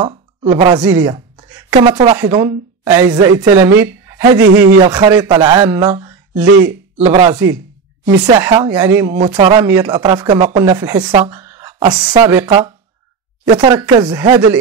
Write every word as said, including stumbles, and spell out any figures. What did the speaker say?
البرازيلية. كما تلاحظون أعزائي التلاميذ، هذه هي الخريطة العامة للبرازيل، مساحة يعني مترامية الأطراف كما قلنا في الحصة السابقة. يتركز هذا.